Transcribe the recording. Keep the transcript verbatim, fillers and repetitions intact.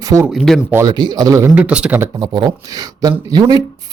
Four Indian polity, அதில் ரெண்டு test conduct பண்ண போகிறோம். தென் யூனிட்.